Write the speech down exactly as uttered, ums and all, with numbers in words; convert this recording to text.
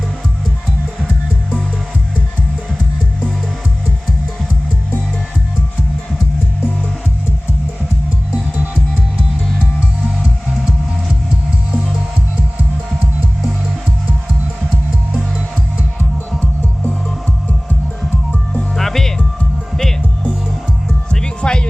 อ่ะพี่ พี่ สวิตช์ไฟอยู่